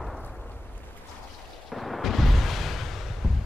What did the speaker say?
(no speech)